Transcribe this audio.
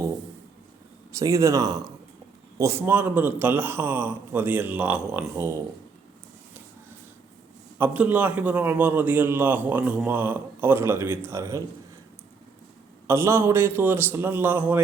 சையதுனா உஸ்மான் பின் Talha ரதியல்லாஹு அன்ஹு, அப்துல்லாஹி பின் Umar ரதியல்லாஹு அன்ஹுமா அவர்கள் அறிவித்தார்கள், அல்லாஹுடைய தூதர் ஸல்லல்லாஹு அலைஹி